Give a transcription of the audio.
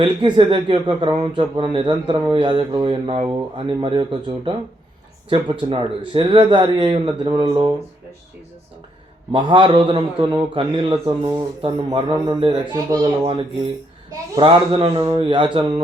మెల్కీసెదెకు యొక్క క్రమం చొప్పున నిరంతరము యాజకుడవై ఉన్నావు అని మరి ఒక చోట చెప్పుచున్నాడు. శరీరధారి అయి ఉన్న దినములలో మహారోదనంతోనూ కన్నీళ్లతోనూ తన్ను మరణం నుండి రక్షింపగలవానికి ప్రార్థనలను యాచనలను.